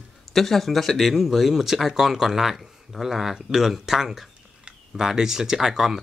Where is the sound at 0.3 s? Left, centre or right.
Centre.